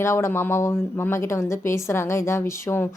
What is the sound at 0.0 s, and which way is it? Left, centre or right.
Speech, left.